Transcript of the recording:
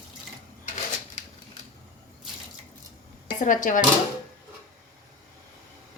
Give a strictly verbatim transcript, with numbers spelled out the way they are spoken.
ఎసరు వచ్చే వరకు.